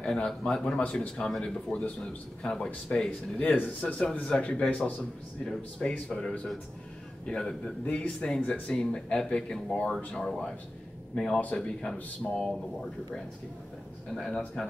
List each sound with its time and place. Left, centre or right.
0.0 s speech: centre
0.7 s speech: left
3.1 s speech: left
5.4 s speech: centre
7.8 s speech: left
8.7 s speech: centre
14.1 s speech: centre